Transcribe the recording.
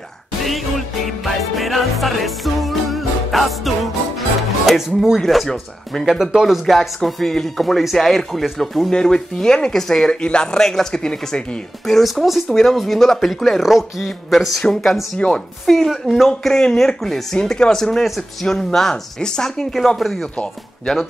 Mi última esperanza resultas tú. Es muy graciosa. Me encantan todos los gags con Phil y cómo le dice a Hércules lo que un héroe tiene que ser y las reglas que tiene que seguir. Pero es como si estuviéramos viendo la película de Rocky versión canción. Phil no cree en Hércules, siente que va a ser una decepción más. Es alguien que lo ha perdido todo. Ya no